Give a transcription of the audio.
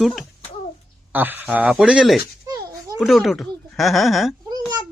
আহা, পড়ে গেলে। উঠো উঠো উঠো। হ্যাঁ হ্যাঁ হ্যাঁ।